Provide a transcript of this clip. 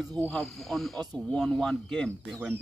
Who have also won one game when